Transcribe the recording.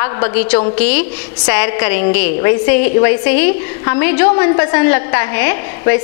बगीचों की सैर करेंगे। वैसे ही हमें जो मनपसंद लगता है। वैसे।